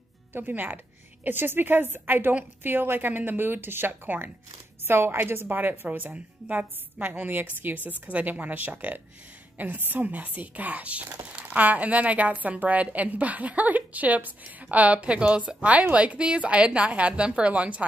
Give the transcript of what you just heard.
Don't be mad. It's just because I don't feel like I'm in the mood to shuck corn. So I just bought it frozen. That's my only excuse, is because I didn't want to shuck it. And it's so messy, gosh. And then I got some bread and butter chips, pickles. I like these. I had not had them for a long time.